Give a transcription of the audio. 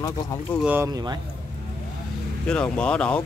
Nó cũng không có gom gì mấy. Chứ thường bữa đổ.